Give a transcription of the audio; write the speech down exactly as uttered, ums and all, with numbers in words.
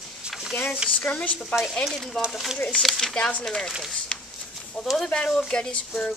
It began as a skirmish, but by the end it involved one hundred sixty thousand Americans. Although the Battle of Gettysburg